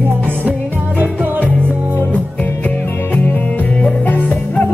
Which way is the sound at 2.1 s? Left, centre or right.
Left.